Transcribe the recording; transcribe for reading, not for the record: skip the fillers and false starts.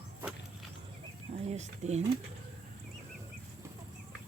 Ayos din.